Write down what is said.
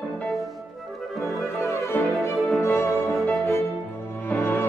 (no speech)